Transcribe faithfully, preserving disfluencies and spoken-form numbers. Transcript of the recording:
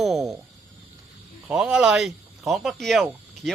ของอร่อยของป้าเกียวเขียว